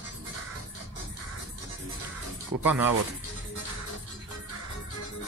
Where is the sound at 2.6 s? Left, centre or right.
Centre.